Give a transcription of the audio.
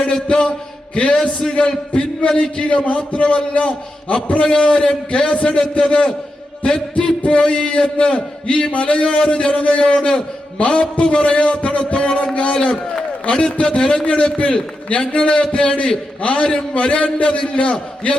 എടുത്ത കേസുകൾ പിൻവലിക്കുക മാത്രമല്ല, അപ്രകാരം കേസെടുത്തത് തെറ്റിപ്പോയി എന്ന് ഈ മലയോര ജനതയോട് മാപ്പ് പറയാത്തിടത്തോളം കാലം അടുത്ത തെരഞ്ഞെടുപ്പിൽ ഞങ്ങളെ തേടി ആരും വരേണ്ടതില്ല.